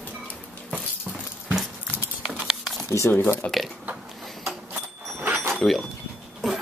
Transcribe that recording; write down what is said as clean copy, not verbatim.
You still recording? Okay. Here we go.